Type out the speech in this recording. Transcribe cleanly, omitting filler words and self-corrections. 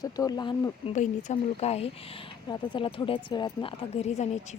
तो लहान बहिणीचा मुलगा आहे. तर आता चला थोड्याच वेळात ना आता घरी जाण्याची.